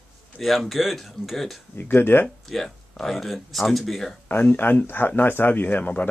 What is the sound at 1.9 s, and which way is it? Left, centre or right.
Speech, left.